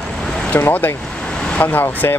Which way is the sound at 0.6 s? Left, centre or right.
Left.